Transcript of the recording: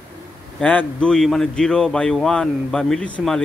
1 2 মানে 0/1 বা মিলিসিমাল।